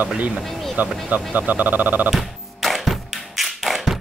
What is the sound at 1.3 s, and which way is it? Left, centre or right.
Speech, right.